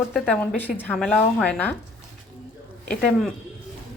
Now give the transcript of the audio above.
করতে তেমন বেশি ঝামেলাও হয় না। এটা।